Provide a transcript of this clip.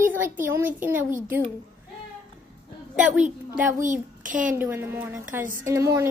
Like the only thing that we do that we can do in the morning, because in the morning.